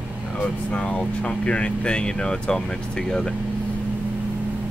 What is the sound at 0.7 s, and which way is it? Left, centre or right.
Speech, left.